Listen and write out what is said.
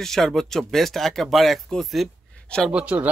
সর্বোচ্চ বেস্ট, একেবারে এক্সক্লুসিভ, সর্বোচ্চ।